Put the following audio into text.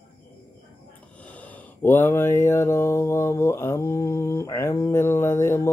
Wa may yarghabu an millati.